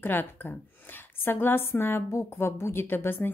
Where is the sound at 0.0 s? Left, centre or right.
Left.